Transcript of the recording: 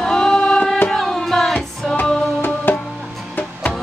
Lord, oh my soul.